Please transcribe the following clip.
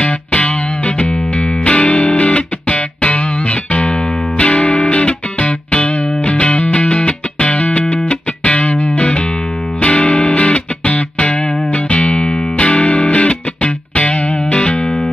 (no speech)